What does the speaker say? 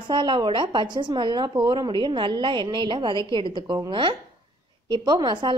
மசாலாவோட பச்சை ஸ்மெல்லாம் போகிற முடியும் நல்லா எண்ணெயில் வதக்கி எடுத்துக்கோங்க. இப்போது மசாலா.